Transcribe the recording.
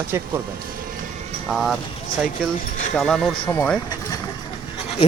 Check করবেন। আর cycle চালানোর সময়।